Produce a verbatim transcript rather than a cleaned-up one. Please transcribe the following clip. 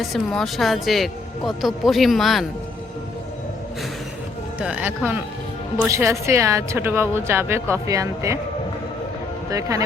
মশা যে কত পরিমাণ। তো এখন বসে আছি আর ছোট বাবু যাবে কফি আনতে। তো এখানে।